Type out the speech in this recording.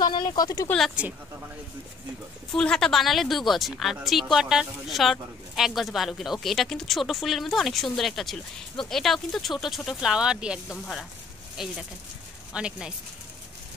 বানালে কতটুকু লাগছে? ফুল হাতা বানালে 2 গজ, আর 3 কোয়ার্টার শর্ট 1 গজ 12 গিরা। ওকে, এটা কিন্তু ছোট ফুলের মধ্যে অনেক সুন্দর একটা ছিল, এবং এটাও কিন্তু ছোট ছোট ফ্লাওয়ার দিয়ে একদম ভরা। এই যে দেখেন, অনেক নাইস।